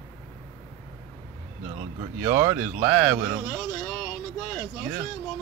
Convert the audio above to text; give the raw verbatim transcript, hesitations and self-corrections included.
The yard is live with them. There they are on the grass. I Yeah. see them on.